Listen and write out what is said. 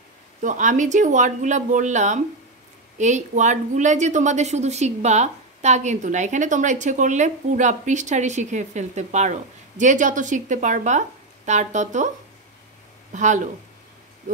তো আমি যে ওয়ার্ডগুলো বললাম, এই ওয়ার্ডগুলো যে তোমাদের শুধু শিখবা তা কিন্তু না, এখানে তোমরা ইচ্ছে করলে পুরা পৃষ্ঠারই শিখে ফেলতে পারো। যে যত শিখতে পারবা তার তত ভালো।